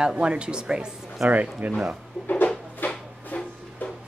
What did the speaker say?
One or two sprays. All right, good enough.